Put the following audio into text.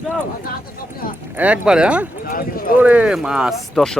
একবারে। হ্যাঁ, ওরে মাছ দর্শক।